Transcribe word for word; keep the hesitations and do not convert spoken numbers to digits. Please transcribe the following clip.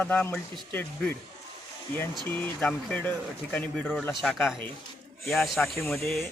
Radha multi-state Beed यांची जामखेड ठिकाणी बीड रोडला शाखा आहे. या शाखेमध्ये.